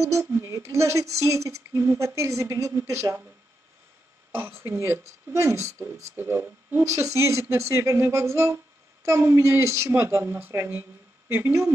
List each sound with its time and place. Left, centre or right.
0.0 s a woman's voice: right
4.3 s a woman's voice: right